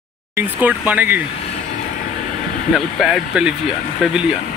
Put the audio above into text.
Kings court মানে কি? Pad pavilion.